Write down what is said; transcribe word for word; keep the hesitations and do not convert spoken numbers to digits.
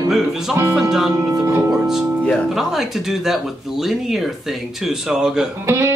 Move is often done with the chords. Yeah. But I like to do that with the linear thing too, so I'll go.